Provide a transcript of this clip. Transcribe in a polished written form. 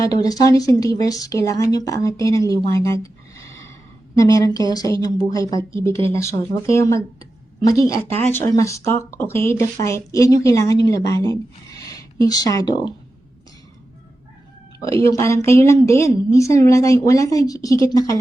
The sun is in reverse, kailangan nyo paangatin ang liwanag na meron kayo sa inyong buhay, pag-ibig, relasyon. Huwag kayong maging attached or ma-stuck, okay? The fight, yan yung kailangan yung labanan. Yung shadow. O yung parang kayo lang din. Minsan wala tayong higit na.